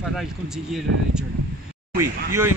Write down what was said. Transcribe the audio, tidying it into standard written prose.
Farà il consigliere regionale. Qui io.